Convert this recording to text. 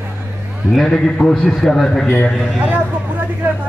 लेने की कोशिश कर रहे थे गेंद।